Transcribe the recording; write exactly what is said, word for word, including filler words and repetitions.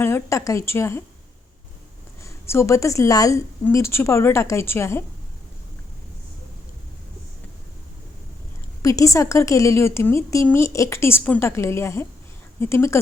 हळद टाकायची आहे, सोबतच लाल मिरची पावडर टाकायची आहे. पिठी साखर केलेली होती मी, ती मी एक टीस्पून टाकलेली आहे आणि ती मी.